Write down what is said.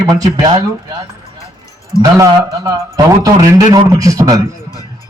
మంచి బ్యాగు, దానిలో ప్రభుత్వం రెండే నోట్ బుక్స్ ఇస్తున్నది.